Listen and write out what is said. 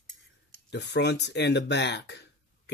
The front and the back.